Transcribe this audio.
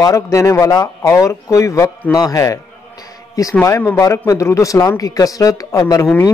मुबारक देने वाला और कोई वक्त न है। इस माह मुबारक में दुरूद सलाम की कसरत और मरहुमीन।